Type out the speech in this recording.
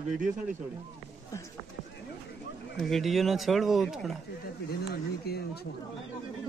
Video थोड़ी छोड़ी। Video ना छोड़, वो थोड़ा।